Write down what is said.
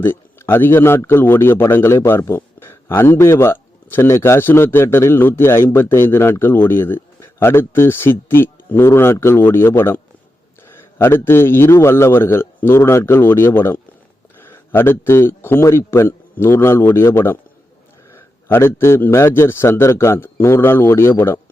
அதிக நாட்கள் ஓடிய படங்களை பார்ப்போம். அன்பேவா சென்னை காசினோ தியேட்டரில் 155 நாட்கள் ஓடியது. அடுத்து சித்தி 100 நாட்கள் ஓடிய படம். அடுத்து இரு வல்லவர்கள் 100 நாட்கள் ஓடிய படம். அடுத்து குமரிப்பெண் 100 நாள் ஓடிய படம். அடுத்து மேஜர் சந்திரகாந்த் 100 நாள் ஓடிய படம்.